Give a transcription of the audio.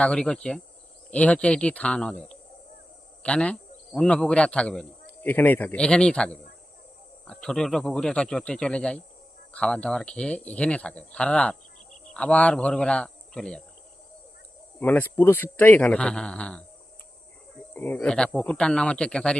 ঘোরাঘুরি করছে। এই হচ্ছে এটি থান ওদের। কেন অন্য পুকুরে আর থাকবে না, এখানেই থাকে। এখানেই থাকবে। আর ছোটো ছোটো পুকুরে তো চড়তে চলে যায়, খাবার দাবার খেয়ে এখানে থাকে সারা রাত, আবার ভোরবেলা চলে যাবে। মানে পুরো শীতটাই এখানে থাকে। হ্যাঁ হ্যাঁ হ্যাঁ। এটা পুকুরটার নাম হচ্ছে কেশারি।